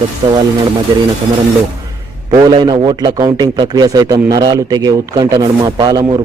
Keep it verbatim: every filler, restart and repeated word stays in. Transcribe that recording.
సవాళ్ల నడుమ జరిగిన సమరంలో పోలైన ఓట్ల కౌంటింగ్ ప్రక్రియ సైతం నరాలు తెగే ఉత్కంఠ నడుమ పాలమూరు.